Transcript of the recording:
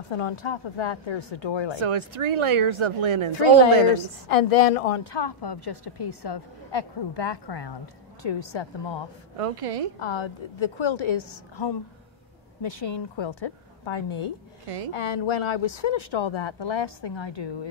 And on top of that, there's the doily. So it's three layers of linens, three layers, linens. And then on top of just a piece of ecru background to set them off. Okay. The quilt is home machine quilted by me. Okay. And when I was finished all that, the last thing I do